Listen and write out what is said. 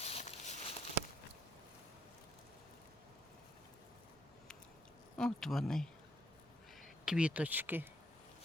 От вони, квіточки.